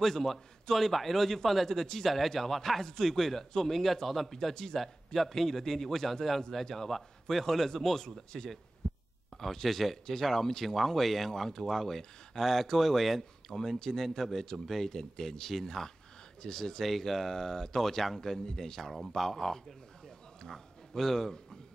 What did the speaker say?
为什么？就你把 LNG 放在这个机载来讲的话，它还是最贵的，所以我们应该找到比较机载比较便宜的电力。我想这样子来讲的话，非核能是莫属的。谢谢。好，谢谢。接下来我们请王委员、王图华委员。各位委员，我们今天特别准备一点点心哈，就是这个豆浆跟一点小笼包啊。啊，不是。